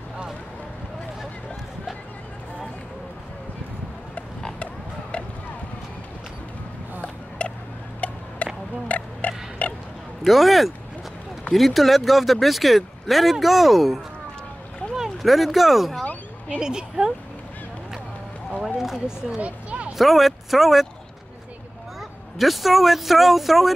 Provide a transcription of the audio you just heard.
Go. Go ahead. You need to let go of the biscuit. Let it go. Come on. Let it go. You need help? Oh, why don't you just throw it? Throw it. Throw it. Just throw it. Throw it.